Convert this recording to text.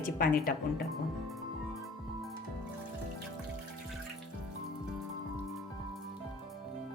पाणी टाकून टाकून.